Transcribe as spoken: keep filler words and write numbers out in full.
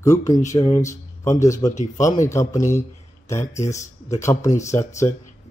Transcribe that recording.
Group insurance from disability from a company, that is the company sets it.